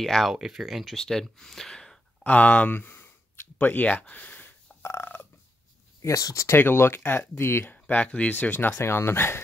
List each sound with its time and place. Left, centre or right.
0.0 s speech: centre
0.3 s speech: centre
0.9 s speech: centre
2.2 s speech: left
2.7 s sigh: left
3.6 s speech: left
5.9 s speech: left
6.5 s speech: left
7.3 s speech: left
7.6 s speech: left
8.7 s speech: left